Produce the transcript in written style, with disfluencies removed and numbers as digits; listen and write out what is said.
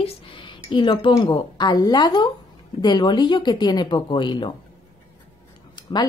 Y lo pongo al lado del bolillo que tiene poco hilo, ¿vale?